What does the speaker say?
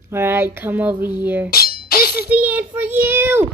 Alright, come over here. This is the end for you!